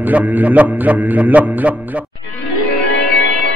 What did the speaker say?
Lock, lock, lock, lock, lock.